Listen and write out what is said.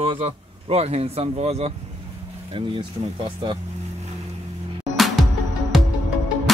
Visor, right hand sun visor, and the instrument cluster.